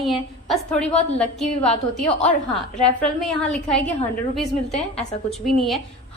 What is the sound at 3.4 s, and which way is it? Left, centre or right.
A woman's voice, centre.